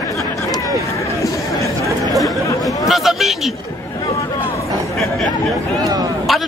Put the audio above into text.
Pesa mingi. Ati.